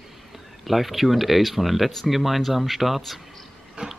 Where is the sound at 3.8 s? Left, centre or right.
Right.